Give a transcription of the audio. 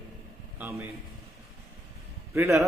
ఆమేన్. ప్రియులారా,